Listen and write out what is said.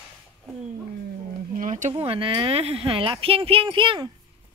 มาจุ๊บหัวนะ หายละเพียงเพียงเพียง